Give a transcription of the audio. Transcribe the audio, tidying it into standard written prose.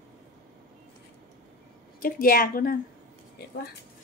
Chất da của nó đẹp quá.